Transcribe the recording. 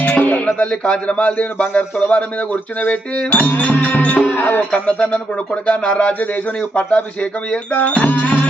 కన్న తల్లి కాంచనమాల దేవుని బంగారు తులవారం మీద కూర్చుని పెట్టి కన్న తండ్రిని కొడుక నా రాజ్య దేశం నీకు పట్టాభిషేకం చేద్దా.